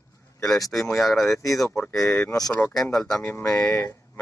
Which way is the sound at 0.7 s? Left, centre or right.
Centre.